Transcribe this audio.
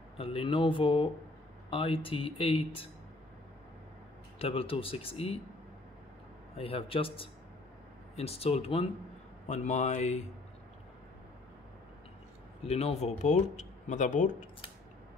A Lenovo IT8 226E. I have just installed one on my Lenovo board, motherboard.